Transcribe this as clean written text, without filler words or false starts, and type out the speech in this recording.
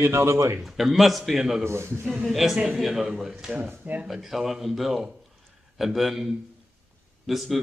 Another way. There must be another way. There has to be another way, yeah. Yeah. Like Helen and Bill. And then this movie.